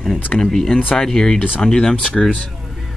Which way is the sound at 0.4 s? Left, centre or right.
Centre.